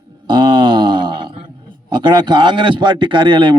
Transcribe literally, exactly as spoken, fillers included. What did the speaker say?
ఆ, అక్కడ కాంగ్రెస్ పార్టీ కార్యాలయం.